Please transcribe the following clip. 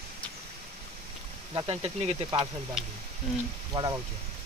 जाताना चटणी घेते पार्सल बांधून वडापावची.